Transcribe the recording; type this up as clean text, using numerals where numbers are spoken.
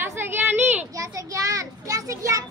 से ज्ञानी। ज्ञा से ज्ञान। ज्ञा से ज्ञान।